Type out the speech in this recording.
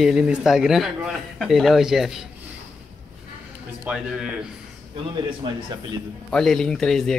Ele no Instagram, ele é o Jeff. O Spider... Eu não mereço mais esse apelido. Olha ele em 3D.